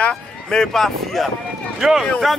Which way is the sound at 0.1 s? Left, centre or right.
Centre.